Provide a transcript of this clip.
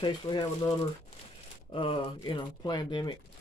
In case we have another, you know, pandemic.